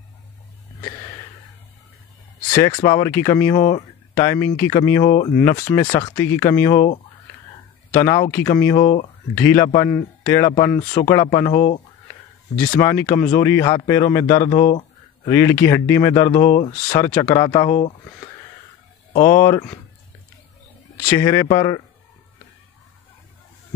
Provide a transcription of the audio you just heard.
Sex power की कमी हो, टाइमिंग की कमी हो, नफ्स में सख्ती की कमी हो, तनाव की कमी हो, ढीलापन, टेढ़ापन, सुकड़ापन हो, जिस्मानी कमज़ोरी, हाथ पैरों में दर्द हो, रीढ़ की हड्डी में दर्द हो, सर चकराता हो और चेहरे पर।